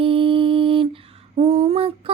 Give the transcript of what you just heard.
உமக்காக.